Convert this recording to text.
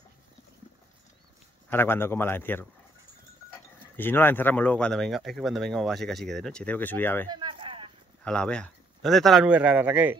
Ahora cuando coma la encierro. Y si no la encerramos luego cuando venga. Es que cuando vengamos va a ser casi que de noche. Tengo que subir a ver a la oveja. ¿Dónde está la nube rara, Raquel?